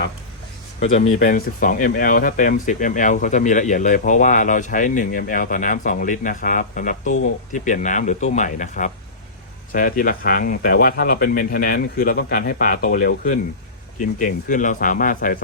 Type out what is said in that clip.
ก็จะมีเป็น 12 ml ถ้าเต็ม 10 ml เขาจะมีละเอียดเลย เพราะว่าเราใช้ 1 ml ต่อน้ำ2ลิตรนะครับสำหรับตู้ที่เปลี่ยนน้ำหรือตู้ใหม่นะครับ ใช้อาทิตย์ละครั้ง แต่ว่าถ้าเราเป็น maintenance คือเราต้องการให้ปลาโตเร็วขึ้น กินเก่งขึ้นเราสามารถใส่